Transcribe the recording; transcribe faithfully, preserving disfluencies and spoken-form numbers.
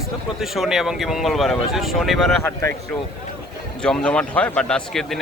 তো প্রতি শনি এবং কি মঙ্গলবারে বসে। শনিবারের হাটটা একটু জমজমাট হয়, বাট আজকের দিনে।